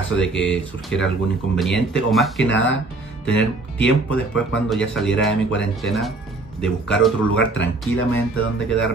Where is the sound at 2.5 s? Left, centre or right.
Left.